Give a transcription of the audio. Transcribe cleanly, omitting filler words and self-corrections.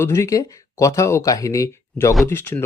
চৌধুরীকে, কথা ও কাহিনী জগদীশচন্দ্র।